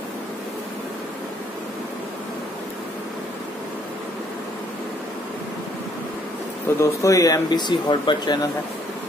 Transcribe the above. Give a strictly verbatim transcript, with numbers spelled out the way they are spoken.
तो दोस्तों ये M B C Hotbird channel है।